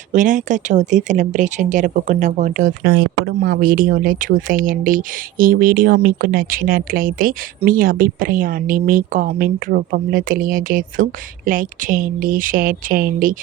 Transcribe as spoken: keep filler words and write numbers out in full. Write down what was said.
Vinayaka Chavithi celebration జరుపుకున్న ఫొటోస్ను ఇప్పుడు మా వీడియోలో చూసేయండి. ఈ వీడియో మీకు నచ్చినట్లయితే మీ అభిప్రాయాన్ని మీ కామెంట్ రూపంలో తెలియజేస్తూ లైక్ చేయండి, షేర్ చేయండి.